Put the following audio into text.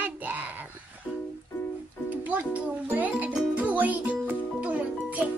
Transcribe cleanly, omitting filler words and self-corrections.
The boy and the boy don't take.